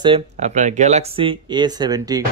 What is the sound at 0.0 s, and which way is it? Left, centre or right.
A man's voice, right.